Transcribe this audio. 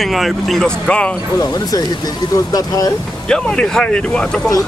And everything just gone. Hold on, when you say hit it, it was that high? Yeah, man, the high, the water come.